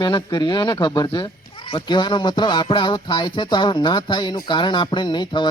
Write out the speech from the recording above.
મહેનત કરીએ એને ખબર છે. પણ કહેવાનો મતલબ, આપણે આવું થાય છે તો આવું ના થાય એનું કારણ આપણે નહીં થવા.